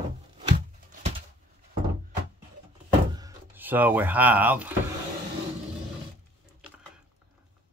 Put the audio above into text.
So we have